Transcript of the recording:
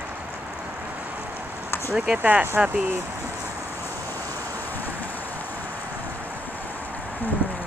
Look at that puppy.